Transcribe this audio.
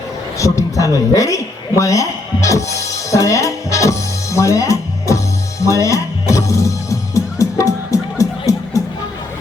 Shooting चालू आहे. Ready? मळ्या तळ्या मळ्या मळ्या.